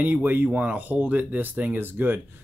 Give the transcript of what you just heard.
Any way you want to hold it, this thing is good.